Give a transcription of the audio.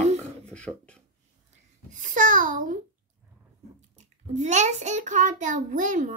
For short. So this is called the wind.